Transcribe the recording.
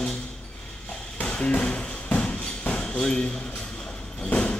2, 3, and then.